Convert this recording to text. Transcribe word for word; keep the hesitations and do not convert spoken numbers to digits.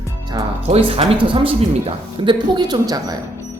자, 거의 사 미터 삼십입니다. 근데 폭이 좀 작아요.